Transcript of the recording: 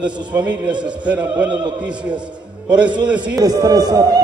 De sus familias esperan buenas noticias. Por eso decía destreza.